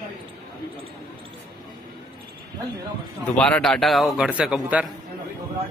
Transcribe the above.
दोबारा डाटा आओ घर से कबूतर।